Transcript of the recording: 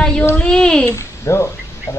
Yuli. Duk.